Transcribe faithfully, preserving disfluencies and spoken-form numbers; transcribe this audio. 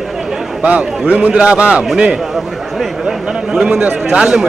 బా గుడి ముందు రా బా ముని, గుడి ముందు చాలు.